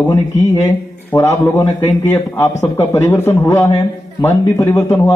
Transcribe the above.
लोगों ने की है और आप लोगों ने कहीं कहीं आप सबका परिवर्तन हुआ है, मन भी परिवर्तन हुआ।